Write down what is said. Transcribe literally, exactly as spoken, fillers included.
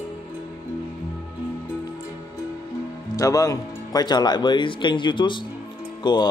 Dạ vâng, quay trở lại với kênh YouTube của.